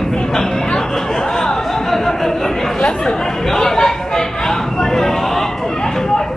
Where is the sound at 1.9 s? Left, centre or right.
Centre.